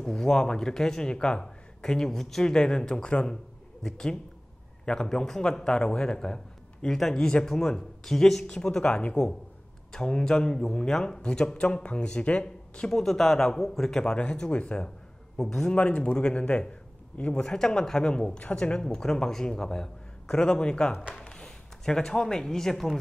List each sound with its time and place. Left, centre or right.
0.0 s speech: centre
12.9 s speech: centre; by 14.9 s left
15.3 s a man's voice: centre
15.7 s speech: left
17.5 s speech: centre